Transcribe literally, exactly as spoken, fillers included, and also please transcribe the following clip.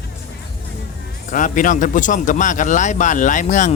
ครับพี่น้องท่านผู้ชมก็มากันหลายบ้านหลายเมือง